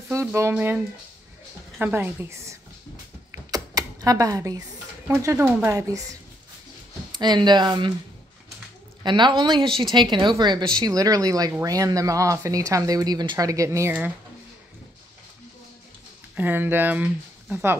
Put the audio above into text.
Food bowl, man. Hi, babies. Hi, babies. What you doing, babies? And not only has she taken over it, but she literally like ran them off anytime they would even try to get near. And I thought,